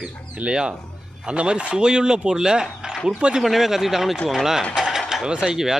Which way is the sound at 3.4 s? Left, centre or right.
Centre.